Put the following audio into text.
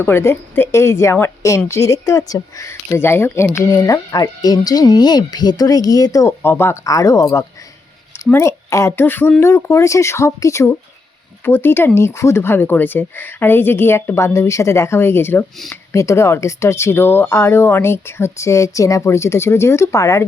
করে দে। তো এই যে আমার এন্ট্রি দেখতে পাচ্ছ? তো যাই হোক, এন্ট্রি নিয়ে নিলাম। আর এন্ট্রি নিয়ে ভেতরে গিয়ে তো অবাক, আরও অবাক, মানে এত সুন্দর করেছে সব কিছু, প্রতিটা নিখুঁতভাবে করেছে। আর এই যে গিয়ে একটা বান্ধবীর সাথে দেখা হয়ে গিয়েছিলো, ভেতরে অর্কেস্ট্রা ছিল, আরও অনেক হচ্ছে চেনা পরিচিত ছিল, যেহেতু পাড়ার।